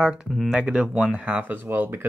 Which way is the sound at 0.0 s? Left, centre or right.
Centre.